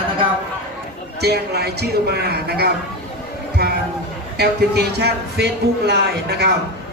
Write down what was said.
นะครับ แจ้งรายชื่อมานะครับ ผ่านแอปพลิเคชัน Facebook Live นะครับ